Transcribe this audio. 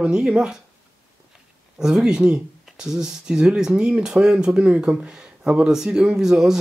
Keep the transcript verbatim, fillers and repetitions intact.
Nie gemacht. Also wirklich nie. Das ist, diese Hülle ist nie mit Feuer in Verbindung gekommen. Aber das sieht irgendwie so aus,